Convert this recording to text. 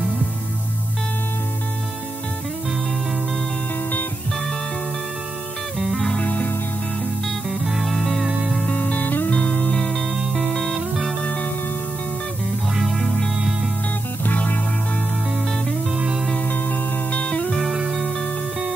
(no speech)